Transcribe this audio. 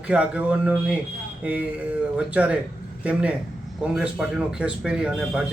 મુખ્ય આગેવાનોની વચ્ચારે તેમને કોંગ્રેસ પાર્ટીનો ખેસ પહેરી અને ભાજપ.